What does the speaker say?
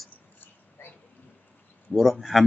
وأروح محمل.